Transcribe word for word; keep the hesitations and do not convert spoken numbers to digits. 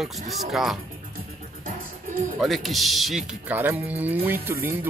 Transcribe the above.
Desse carro. Olha que chique, cara, é muito lindo.